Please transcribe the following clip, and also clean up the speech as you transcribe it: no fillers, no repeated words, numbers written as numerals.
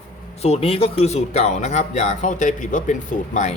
สูตรนี้ก็คือสูตรเก่านะครับ อย่าเข้าใจผิดว่าเป็นสูตรใหม่